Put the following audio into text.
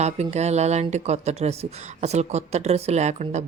షాపింగ్కి వెళ్ళాలంటే కొత్త డ్రెస్సు. అసలు కొత్త డ్రెస్సు లేకుండా.